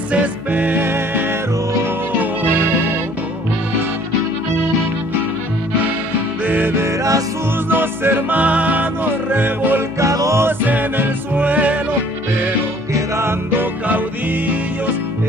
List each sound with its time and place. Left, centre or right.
0.1 s music: right
6.4 s music: right
6.8 s music: right
7.7 s music: right
8.4 s music: right
9.9 s music: right
10.4 s music: right
12.9 s music: right